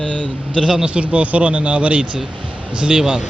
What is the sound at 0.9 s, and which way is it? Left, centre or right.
Speech, right.